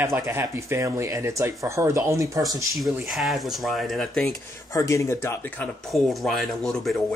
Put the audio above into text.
Like a happy family, and it's like for her, the only person she really had was Ryan, and I think her getting adopted kind of pulled Ryan a little bit away.